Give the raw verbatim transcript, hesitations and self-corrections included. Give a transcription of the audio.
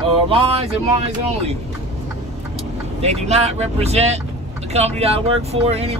Are mine and mine only. They do not represent the company I work for in any